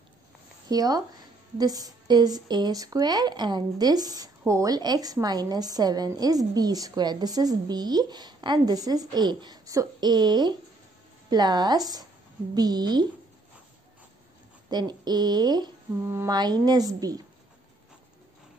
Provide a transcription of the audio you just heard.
Here this is a square and this whole x minus 7 is b square. This is b and this is a. So a plus b, then a minus b.